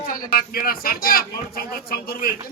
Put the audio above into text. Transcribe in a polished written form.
13, 13.5, 13.75, 14, 14 रुपये.